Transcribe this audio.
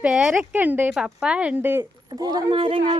പേരക്ക ഉണ്ട്, പപ്പായ ഉണ്ട്, അതേതാ നാരങ്ങ?